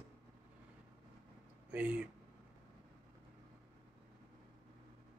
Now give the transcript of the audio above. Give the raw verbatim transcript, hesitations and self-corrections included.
Et.